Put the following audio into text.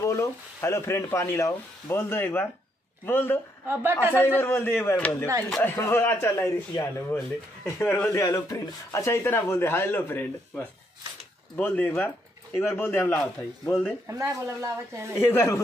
बोलो hello friend पानी लाओ, बोल दो एक बार, बोल दो। अच्छा एक बार बोल दे, एक बार बोल दे। अच्छा नहीं रिसिया लो, बोल दे एक बार, बोल दे हेलो फ्रेंड। अच्छा इतना बोल दे हेलो फ्रेंड, बस बोल दे एक बार, एक बार बोल दे, हम लाओ था, बोल दे। हम ना बोलब लावा चाहे। एक बार।